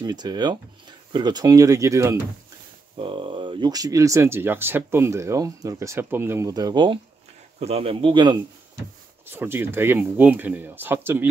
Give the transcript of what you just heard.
Cm예요. 그리고 총열의 길이는 61cm, 약 3범 돼요. 이렇게 3범 정도 되고, 그 다음에 무게는 솔직히 되게 무거운 편이에요. 4.1